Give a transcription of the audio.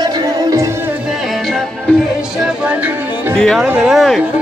Diya मेरे।